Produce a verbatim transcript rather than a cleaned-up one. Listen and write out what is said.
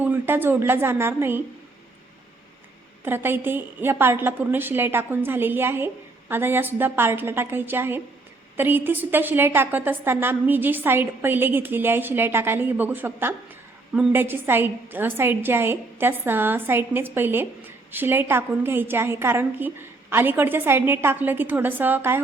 उलटा जोडला जाणार नाही. तर आता इथे या पार्टला पूर्ण शिलाई टाकून झालेली आहे. आता यासुद्धा पार्टला टाकायची आहे. तर इथे सुद्धा शिलाई टाकत असताना मी जी साईड पहिले घेतलेली आहे शिलाई टाकायला, ही बघू शकता, मुंड्याची साईड साईड जी आहे त्या साईडनेच पहिले शिलाई टाकून घ्यायची आहे, कारण की अलीकडच्या साईडने टाकलं की थोडंसं काय.